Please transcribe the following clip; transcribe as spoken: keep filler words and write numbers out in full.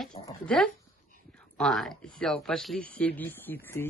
Да? А, все, пошли все беситься.